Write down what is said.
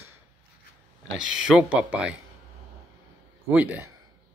É show, papai. Cuida.